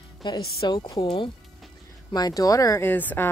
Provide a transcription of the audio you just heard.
That is so cool. My daughter is